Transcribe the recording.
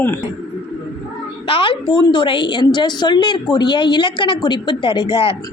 தாழ்பூந்துறை என்ற சொல்லிற்குரிய இலக்கணக் குறிப்பு தருக.